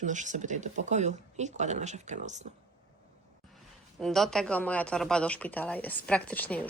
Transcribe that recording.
Przynoszę sobie tutaj do pokoju i kładę na szafkę nocną. Do tego moja torba do szpitala jest praktycznie już